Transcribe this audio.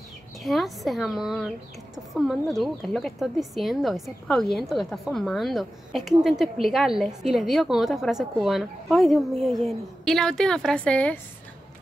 ¿Qué haces, amor? ¿Qué estás formando tú? ¿Qué es lo que estás diciendo? Ese espaviento que estás formando. Es que intento explicarles y les digo con otras frases cubanas. Ay, Dios mío, Jenny. Y la última frase es: